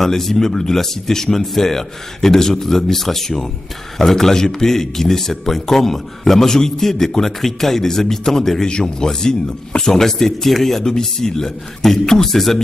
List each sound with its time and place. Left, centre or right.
0.0 s speech: centre